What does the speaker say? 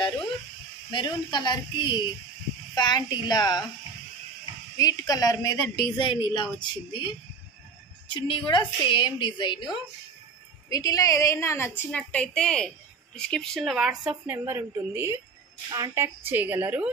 Maroon కలర్కి pant ఇలా wheat colour మీద డిజైన్ ఇలా వచ్చింది. చున్నీ కూడా సేమ్ డిజైను. వీటిలో ఏదైనా నచ్చినట్టయితే డిస్క్రిప్షన్లో వాట్సాప్ నెంబర్ ఉంటుంది, కాంటాక్ట్ చేయగలరు.